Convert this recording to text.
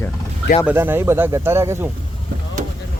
ક્યાં બધા નહીં, બધા ગતા રહ્યા કે શું?